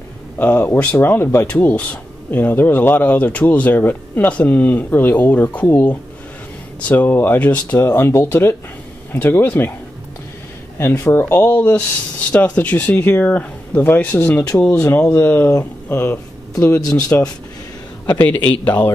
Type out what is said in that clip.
were surrounded by tools. You know, there was a lot of other tools there, but nothing really old or cool. So I just unbolted it and took it with me. And for all this stuff that you see here, the vices and the tools and all the fluids and stuff, I paid $8.